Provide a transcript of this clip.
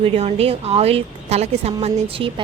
Video అండి. Oil తలకి సంబంధించి.